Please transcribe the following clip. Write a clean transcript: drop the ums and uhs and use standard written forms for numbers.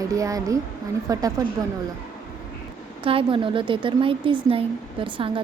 Idea आली आणि फटाफट बनवलं. काय बनवलं ते तर माहितीच नाही, तर सांगा.